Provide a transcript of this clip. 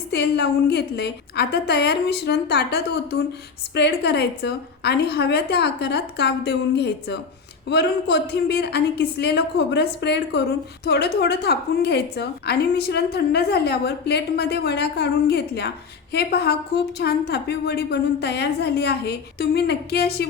तेल लावून घेतलंय. आता तयार मिश्रण ताटात ओतून स्प्रेड करायचं आणि हव्या त्या आकारात काप देऊन घ्यायचं. वरून कोथिंबीर आणि किसलेलं खोबरं स्प्रेड करून थोडं थोडं थापून घ्यायचं आणि मिश्रण थंड झाल्यावर प्लेटमध्ये वड्या काढून घेतल्या. हे पहा, खूप छान थापी वडी बनून तयार झाली आहे. तुम्ही नक्की अशी